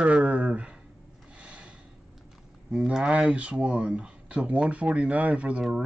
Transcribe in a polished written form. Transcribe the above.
Nice one. To 149 for the